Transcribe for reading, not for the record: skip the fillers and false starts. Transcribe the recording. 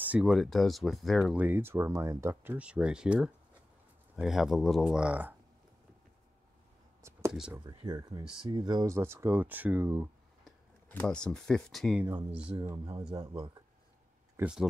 See what it does with their leads. Where are my inductors? Right here. I have a little, let's put these over here. Can we see those? Let's go to about some 15 on the zoom. How does that look? Gives a little